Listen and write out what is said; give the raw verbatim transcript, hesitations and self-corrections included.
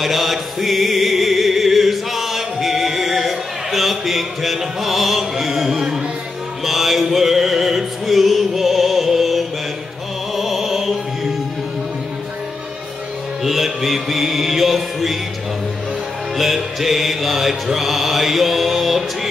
Wide-eyed fears, I'm here, nothing can harm you. My words will warm and calm you. Let me be your freedom. Let daylight dry your tears.